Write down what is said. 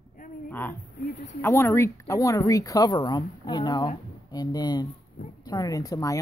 I mean, I want to recover them, you know, and then turn it into my